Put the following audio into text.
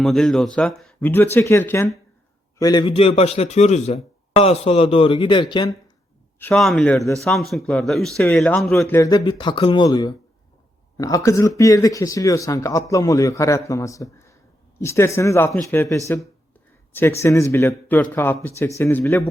Modeli de olsa video çekerken şöyle videoyu başlatıyoruz ya, sağa sola doğru giderken Xiaomi'lerde, Samsung'larda, üst seviyeli Android'lerde bir takılma oluyor. Yani akıcılık bir yerde kesiliyor sanki, atlama oluyor, kare atlaması. İsterseniz 60 FPS çekseniz bile, 4K 60 çekseniz bile bu.